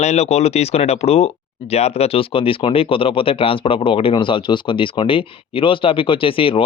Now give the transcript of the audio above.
ఆన్లైన్లో కోళ్ళు తీసుకునేటప్పుడు జాగ్రత్తగా చూసుకొని తీసుకోండి. కుదరకపోతే ట్రాన్స్పోర్ట్ అప్పుడు 1-2 సార్లు చూసుకొని తీసుకోండి. ఈరోజు టాపిక్ వచ్చేసి.